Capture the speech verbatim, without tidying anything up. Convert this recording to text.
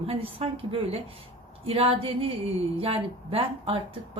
Hani sanki böyle iradeni, yani ben artık